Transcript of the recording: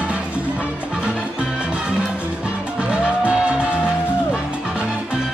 (no speech)